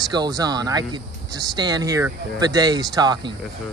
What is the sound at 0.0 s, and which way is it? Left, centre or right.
Speech, centre.